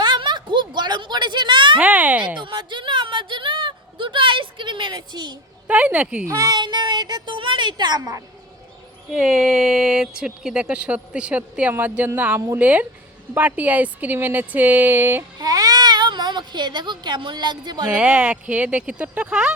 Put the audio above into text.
মা খুব গরম পড়েছে না? হ্যাঁ। তাই তোমার জন্য আমার জন্য দুটো আইসক্রিম এনেছি। তাই নাকি? হ্যাঁ, না এটা তোমার, এটা আমার। এ ছুটকি দেখো, সত্যি সত্যি আমার জন্য আমুলের বাটি আইসক্রিম এনেছে। হ্যাঁ, ও মামা খেয়ে দেখো কেমন লাগছে বলো তো। হ্যাঁ, খেয়ে দেখি, তোরটা খা।